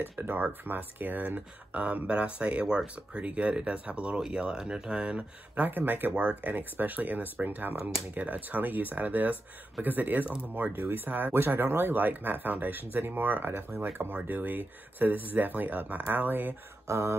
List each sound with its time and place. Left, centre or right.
0.2 s speech: right; by 5.7 s centre
5.7 s speech: right
16.8 s speech: right